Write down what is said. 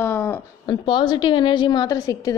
ಒಂದು positive energy ಮಾತ್ರ ಸಿಗ್ತಿದೆ.